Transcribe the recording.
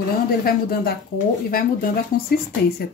Ele vai mudando a cor e vai mudando a consistência.